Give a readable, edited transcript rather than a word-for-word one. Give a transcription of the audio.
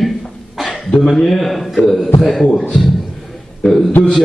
De manière très haute. Deuxièmement,